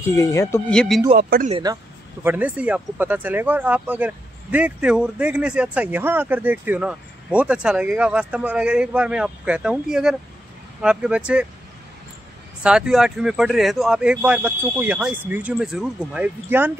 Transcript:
की गई हैं। तो ये बिंदु आप पढ़ लेना, तो पढ़ने से ही आपको पता चलेगा। और आप अगर देखते हो और देखने से अच्छा यहाँ आकर देखते हो ना, बहुत अच्छा लगेगा वास्तव में। अगर एक बार मैं आपको कहता हूँ कि अगर आपके बच्चे 7वीं 8वीं में पढ़ रहे हैं तो आप एक बार बच्चों को यहाँ इस म्यूजियम में ज़रूर घुमाएं। विज्ञान।